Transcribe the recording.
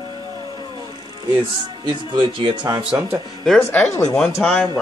It's glitchy at times. Sometimes there's actually one time where